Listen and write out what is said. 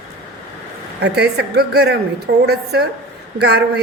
आता हे सगळं गरम आहे, थोडंसं गार.